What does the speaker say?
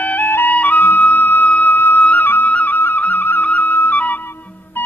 (no speech)